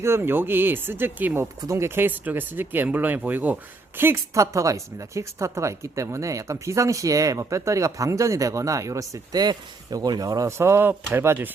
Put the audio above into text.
지금 여기 스즈키 뭐 구동계 케이스 쪽에 스즈키 엠블럼이 보이고 킥스타터가 있습니다. 킥스타터가 있기 때문에 약간 비상시에 뭐 배터리가 방전이 되거나 이랬을 때 요걸 열어서 밟아주시면.